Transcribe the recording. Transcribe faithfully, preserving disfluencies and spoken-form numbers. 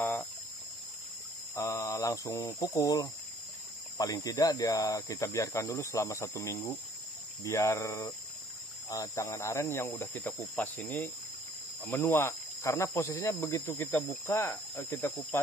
uh, langsung pukul. Paling tidak dia kita biarkan dulu selama satu minggu biar uh, tangan aren yang udah kita kupas ini menua. Karena posisinya begitu kita buka, kita kupas.